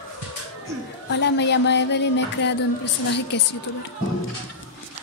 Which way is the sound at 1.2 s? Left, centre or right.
Left.